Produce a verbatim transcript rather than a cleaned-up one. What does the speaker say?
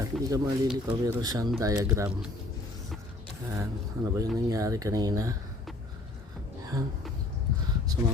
Hindi ka malilito, meron siyang diagram. Yan. Ano ba yung nangyari kanina? Yan. So,